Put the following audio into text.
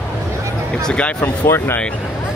It's the guy from Fortnite.